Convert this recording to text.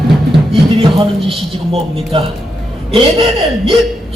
이들이 하는 짓이 지금 뭡니까? NLL 및.